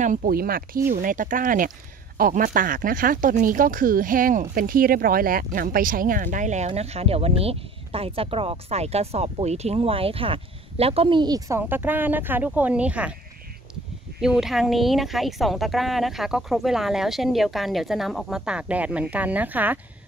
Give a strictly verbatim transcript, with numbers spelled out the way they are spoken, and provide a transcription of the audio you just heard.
นำปุ๋ยหมักที่อยู่ในตะกร้าเนี่ยออกมาตากนะคะตอนนี้ก็คือแห้งเป็นที่เรียบร้อยแล้วนำไปใช้งานได้แล้วนะคะเดี๋ยววันนี้ต่ายจะกรอกใส่กระสอบปุ๋ยทิ้งไว้ค่ะแล้วก็มีอีกสองตะกร้านะคะทุกคนนี่ค่ะ อยู่ทางนี้นะคะอีกสองตะกร้านะคะก็ครบเวลาแล้วเช่นเดียวกันเดี๋ยวจะนำออกมาตากแดดเหมือนกันนะคะ